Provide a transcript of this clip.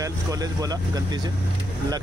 Girls college बोला गलती से।